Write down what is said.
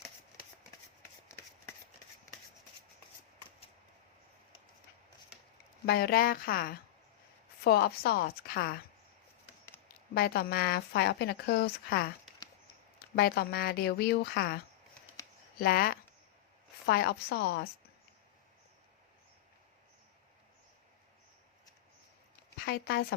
ใบแรกค่ะ Four of Swords ค่ะ ใบต่อมา Five of Pentacles ค่ะ ใบต่อมา Devil ค่ะ และ Five of Swords ไพ่ใต้ส